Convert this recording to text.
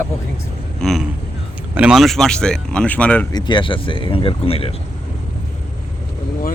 ব্যাপক হিংস্র। মানে মানুষ মারছে, মানুষ মারার ইতিহাস আছে এখানকার কুমিরের। এবং।